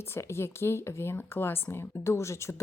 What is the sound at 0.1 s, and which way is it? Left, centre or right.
Speech, left.